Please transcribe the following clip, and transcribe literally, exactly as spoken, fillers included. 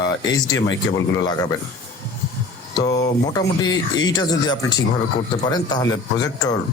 HDMI কেবলগুলো লাগাবেন। তো মোটামুটি এইটা যদি আপনি ঠিকভাবে করতে পারেন, তাহলে প্রজেক্টর।